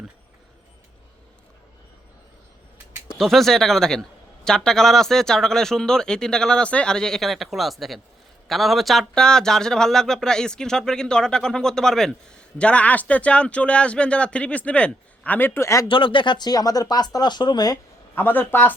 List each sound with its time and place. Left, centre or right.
3.2 s a man's voice: centre; by 15.9 s left
15.9 s speech: left
18.1 s speech: left